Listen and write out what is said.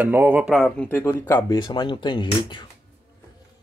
Nova pra não ter dor de cabeça, mas não tem jeito.